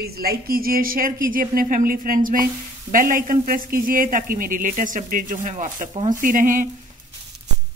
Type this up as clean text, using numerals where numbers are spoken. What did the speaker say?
Please like कीजिए, share कीजिए अपने फैमिली फ्रेंड्स में, bell icon press कीजिए ताकि मेरी लेटेस्ट अपडेट जो है वो आप तक पहुंचती रहें।